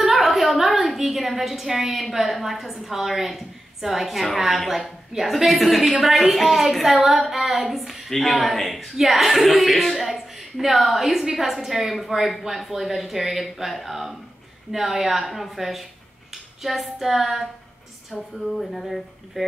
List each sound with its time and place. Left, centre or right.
0.0 s a woman's voice: centre